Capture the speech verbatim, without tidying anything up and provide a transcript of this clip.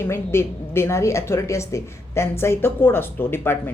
Payment दे देणारी authority असते, त्यांचा इथं कोड असतो डिपार्टमेंट.